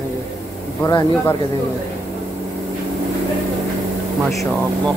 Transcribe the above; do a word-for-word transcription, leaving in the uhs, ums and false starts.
देंगे, brand new करके देंगे माशाअल्लाह।